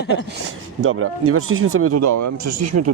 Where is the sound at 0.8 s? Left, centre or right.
Right.